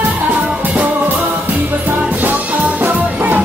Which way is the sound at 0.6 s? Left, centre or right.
Right.